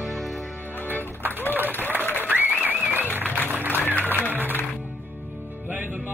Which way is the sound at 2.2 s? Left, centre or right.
Right.